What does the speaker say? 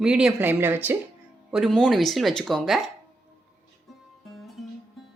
Medium ஃப்ளேமில் வச்சு ஒரு 3 விசில் வச்சுக்கோங்க.